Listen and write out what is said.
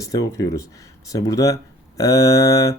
Sesle okuyoruz. Mesela burada e.